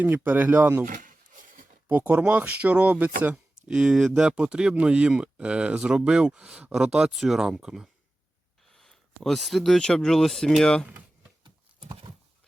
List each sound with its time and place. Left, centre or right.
0.3 s speech: right
1.9 s speech: right
3.3 s speech: centre
6.7 s speech: centre
8.7 s a sound: centre
9.8 s speech: centre
10.6 s speech: centre